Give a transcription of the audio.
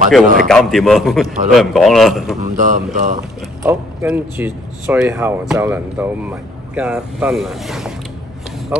跟住我係搞唔掂喎，都係唔講啦。唔得唔得。好，跟住最後就輪到麥加登啦。好。